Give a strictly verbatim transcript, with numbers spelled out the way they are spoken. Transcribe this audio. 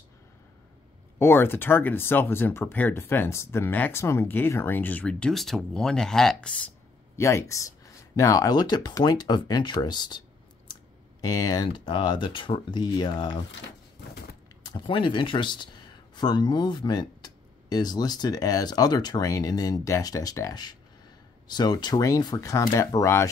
Or if the target itself is in prepared defense, the maximum engagement range is reduced to one hex. Yikes. Now, I looked at point of interest, and uh, the, the uh, point of interest for movement is listed as other terrain and then dash, dash, dash. So terrain for combat barrage.